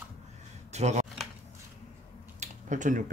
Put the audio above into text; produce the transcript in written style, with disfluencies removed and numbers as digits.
들어가 8600.